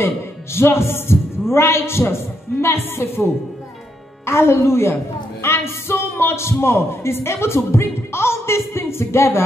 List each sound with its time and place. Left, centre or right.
0.6 s a man's voice: left
4.3 s a man's voice: left